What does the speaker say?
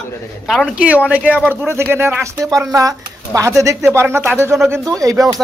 কারণ কি, অনেকে আবার দূরে থেকে নেন, আসতে পারেন না বা হাতে দেখতে পারেন না, তাদের জন্য কিন্তু এই ব্যবস্থা।